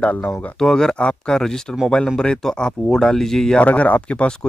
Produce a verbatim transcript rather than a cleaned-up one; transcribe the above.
डालना होगा। तो अगर आपका register mobile number है तो आप वो डाल लीजिए, या और अगर आपके पास कोई।